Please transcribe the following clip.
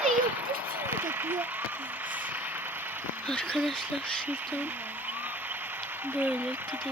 Arkadaşlar, şuradan böyle gidelim.